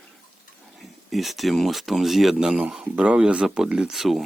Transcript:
І з тим мостом з'єднано. Брав я заподлицо.